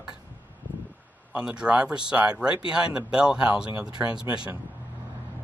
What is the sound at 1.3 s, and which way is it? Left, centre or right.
Speech, centre.